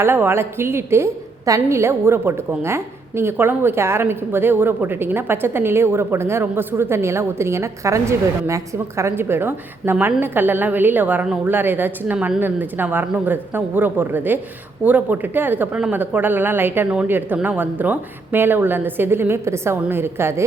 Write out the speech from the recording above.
தலை வாழை கிள்ளிட்டு தண்ணியில் ஊற போட்டுக்கோங்க. நீங்கள் குழம்பு வைக்க ஆரம்பிக்கும் போதே ஊற போட்டுட்டிங்கன்னா பச்சை தண்ணியிலே ஊற போடுங்க. ரொம்ப சுடு தண்ணியெல்லாம் ஊற்றுனீங்கன்னா கரைஞ்சி போயிடும், மேக்ஸிமம் கரைஞ்சி போயிடும். இந்த மண் கல்லெல்லாம் வெளியில் வரணும், உள்ளார ஏதாவது சின்ன மண் இருந்துச்சுன்னா வரணுங்கிறதுக்கு தான் ஊற போடுறது. ஊற போட்டுட்டு அதுக்கப்புறம் நம்ம அந்த குடலெல்லாம் லைட்டாக நோண்டி எடுத்தோம்னா வந்துடும். மேலே உள்ள அந்த செதிலுமே பெருசாக ஒன்றும் இருக்காது.